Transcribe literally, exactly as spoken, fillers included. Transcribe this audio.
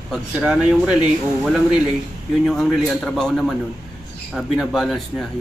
Pag sira na yung relay o walang relay, yun yung ang relay, ang trabaho naman nun, uh, binabalance niya.